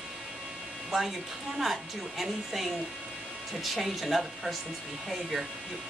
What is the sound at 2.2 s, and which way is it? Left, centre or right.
Speech, centre.